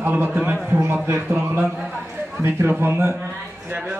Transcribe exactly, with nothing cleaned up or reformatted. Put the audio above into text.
Albatta men hurmat va ehtirom bilan mikrofonni.